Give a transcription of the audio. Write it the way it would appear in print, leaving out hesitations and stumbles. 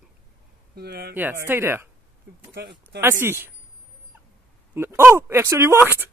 Yeah, stay there. Assis. No. Oh, it actually worked!